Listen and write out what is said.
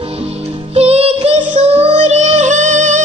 एक सूर्य है।